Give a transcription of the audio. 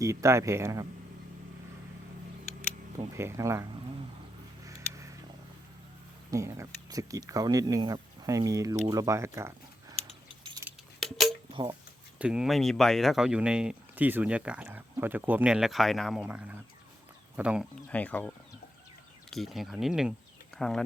กรีดใต้แผลนะครับ ตรงแผลข้างล่าง นี่นะครับสะกิดเขานิดนึงครับ ให้มีรูระบายอากาศ เพราะถึงไม่มีใบถ้าเขาอยู่ในที่สูญญากาศนะครับเขาจะควบแน่นและคายน้ำออกมานะครับ ก็ต้องให้เขา กรีดให้เขานิดนึงข้างละ